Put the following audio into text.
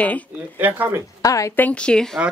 Yeah, coming. All right, thank you.